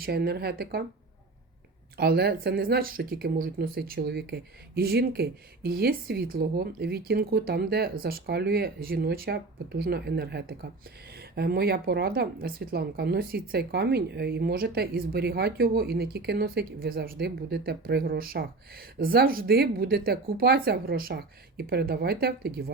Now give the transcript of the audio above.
Енергетика. Але це не значить, що тільки можуть носити чоловіки. І жінки. І є світлого відтінку, там, де зашкалює жіноча потужна енергетика. Моя порада, Світланка, носіть цей камінь і можете і зберігати його, і не тільки носить, ви завжди будете при грошах. Завжди будете купатися в грошах. І передавайте тоді.